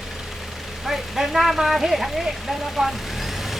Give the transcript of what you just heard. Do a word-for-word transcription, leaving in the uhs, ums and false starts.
ไม่เดินหน้ามาพี่ทางนี้เดินมาก่อน